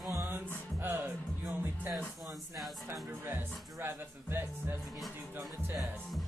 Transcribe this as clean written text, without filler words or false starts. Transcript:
Ones, you only test once, now it's time to rest. Derive f of x as we get duped on the test.